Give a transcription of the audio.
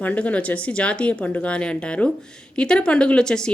పండుగను వచ్చేసి జాతీయ పండుగ అని అంటారు. ఇతర పండుగలు వచ్చేసి.